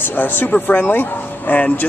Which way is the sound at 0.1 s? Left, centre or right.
Left.